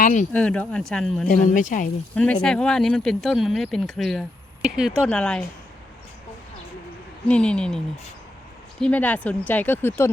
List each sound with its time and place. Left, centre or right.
0.0 s speech: left
0.3 s speech: centre
1.3 s speech: left
2.1 s speech: centre
7.3 s speech: centre
8.8 s speech: centre